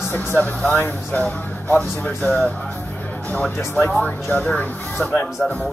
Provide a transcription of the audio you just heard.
6-7 times. Obviously, there's a dislike for each other, and sometimes that emotion.